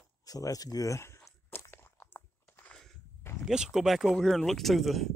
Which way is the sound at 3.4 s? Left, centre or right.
Centre.